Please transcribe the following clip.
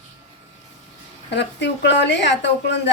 रक्ती उकळवली, आता उकळून.